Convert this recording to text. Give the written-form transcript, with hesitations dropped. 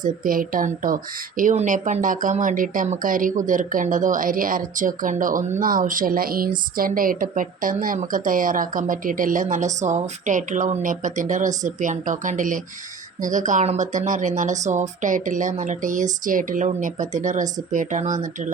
Recipe ആയിട്ടാണ് കേട്ടോ. ഈ ഉണ്ണിയപ്പം ഉണ്ടാക്കാൻ വേണ്ടിയിട്ട് നമുക്ക് അരി കുതിർക്കേണ്ടതോ അരി അരച്ച് വെക്കേണ്ടതോ ഒന്നും ആവശ്യമില്ല. ഇൻസ്റ്റന്റായിട്ട് പെട്ടെന്ന് നമുക്ക് തയ്യാറാക്കാൻ പറ്റിയിട്ടില്ല നല്ല സോഫ്റ്റ് ആയിട്ടുള്ള ഉണ്ണിയപ്പത്തിന്റെ റെസിപ്പിയാണ് കേട്ടോ. കണ്ടില്ലേ, നിങ്ങൾക്ക് കാണുമ്പോൾ തന്നെ അറിയാം, നല്ല സോഫ്റ്റ് ആയിട്ടുള്ള നല്ല ടേസ്റ്റി ആയിട്ടുള്ള ഉണ്ണിയപ്പത്തിന്റെ റെസിപ്പി ആയിട്ടാണ് വന്നിട്ടുള്ളത്.